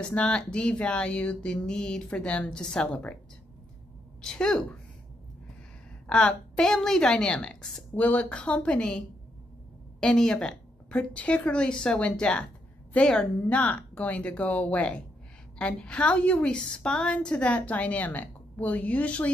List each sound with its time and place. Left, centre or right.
0.1 s a woman's voice: centre
4.2 s a woman's voice: centre
6.0 s a woman's voice: centre
7.9 s a woman's voice: centre